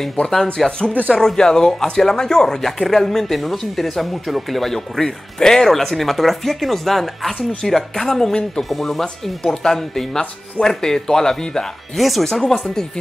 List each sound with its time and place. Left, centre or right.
0.7 s speech: left; by 9.0 s centre
9.4 s speech: centre
12.0 s speech: centre
12.3 s speech: centre